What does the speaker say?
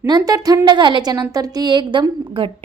नंतर थंड झाल्याच्या नंतर ती एकदम घट्ट.